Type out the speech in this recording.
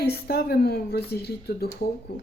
І ставимо в розігріту духовку.